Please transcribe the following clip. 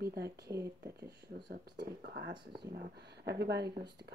Be that kid that just shows up to take classes, you know. Everybody goes to